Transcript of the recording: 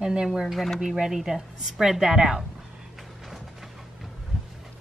And then we're going to be ready to spread that out.